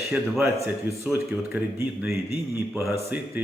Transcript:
Ще 20% від кредитної лінії погасити.